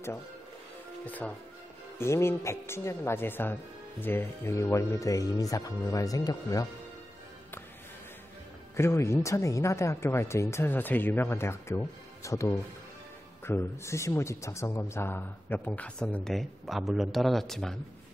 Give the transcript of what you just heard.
그래서 이민 100주년을 맞이해서 이제 여기 월미도에 이민사 박물관이 생겼고요. 그리고 인천에 인하대학교가 있죠. 인천에서 제일 유명한 대학교. 저도 그 수시모집 적성검사 몇 번 갔었는데, 아, 물론 떨어졌지만.